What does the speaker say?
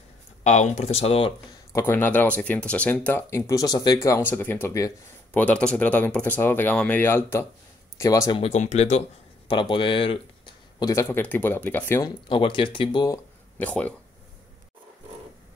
a un procesador Qualcomm Snapdragon 660, incluso se acerca a un 710. Por lo tanto, se trata de un procesador de gama media alta que va a ser muy completo para poder utilizar cualquier tipo de aplicación o cualquier tipo de juego.